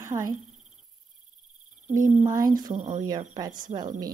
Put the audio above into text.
High. Be mindful of your pet's well-being.